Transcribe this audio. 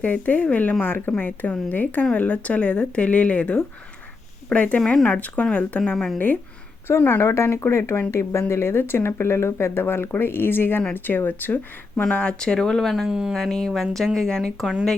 అయితే వెళ్ళే మార్గం అయితే ఉంది, కానీ వెళ్ళొచ్చో లేదో తెలియలేదు. ఇప్పుడైతే మేము నడుచుకొని వెళ్తున్నామండి. సో నడవటానికి కూడా ఎటువంటి ఇబ్బంది లేదు. చిన్నపిల్లలు పెద్దవాళ్ళు కూడా ఈజీగా నడిచేయవచ్చు. మన ఆ చెరువుల వనం కానీ వంజంగి కానీ కొండ.